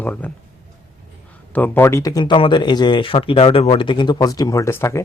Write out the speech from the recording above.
করবেন। তো বডিতে কিন্তু আমাদের এই যে শটকি ডায়োডের বডিতে কিন্তু পজিটিভ ভোল্টেজ থাকে।